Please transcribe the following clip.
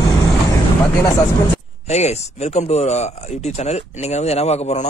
பார்த்தீங்கன்னா suspense. Hey guys, welcome to YouTube channel. நீங்கள் வந்து என்ன பார்க்க போகிறோம்னா,